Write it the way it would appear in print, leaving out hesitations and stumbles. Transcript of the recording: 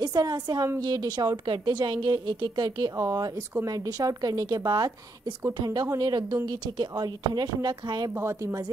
इस तरह से हम ये डिश आउट करते जाएंगे एक एक करके और इसको मैं डिश आउट करने के बाद इसको ठंडा होने रख दूंगी, ठीक है। और ये ठंडा ठंडा खाएं, बहुत ही मज़े।